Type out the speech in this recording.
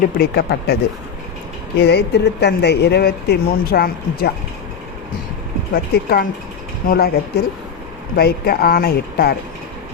கண்டுபிடிக்கப்பட்டது. இதை திருத்தந்தை 23ஆம் வத்திக்கான் நூலகத்தில் வைக்க ஆணையிட்டார்.